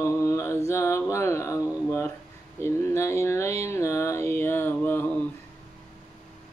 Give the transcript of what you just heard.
العذاب الأكبر. إن إلينا إيابهم.